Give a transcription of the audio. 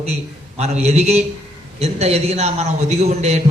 మనం ఎదిగి ఎంత ఎదిగినా మనం ఒదిగి ఉండే.